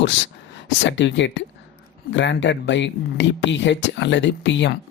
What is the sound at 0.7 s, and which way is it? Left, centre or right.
Speech, left.